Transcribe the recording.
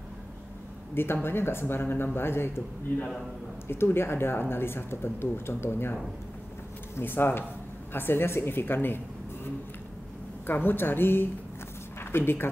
Ditambahnya nggak sembarangan nambah aja itu. Di dalam juga. Itu dia ada analisa tertentu. Contohnya, misal hasilnya signifikan nih. Kamu cari indikator.